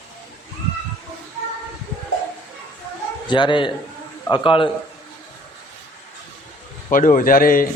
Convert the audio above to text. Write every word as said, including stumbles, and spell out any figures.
જ્યારે અકાળ પડ્યો ત્યારે.